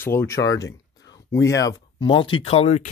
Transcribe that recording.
Slow charging. We have multicolored.